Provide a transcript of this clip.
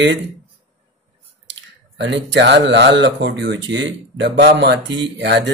અને ચાર લાલ લખોટીઓ છે. ડબ્બામાંથી યાદ.